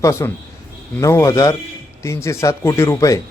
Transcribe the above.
पासून 9,307 कोटी रुपये.